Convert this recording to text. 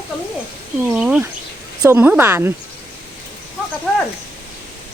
ก็มี โอ้ สมหื้อบาน พ่อกระเทิน